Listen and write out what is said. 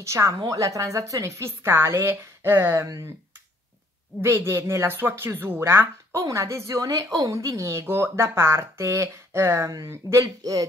Diciamo, la transazione fiscale vede nella sua chiusura o un'adesione o un diniego da parte del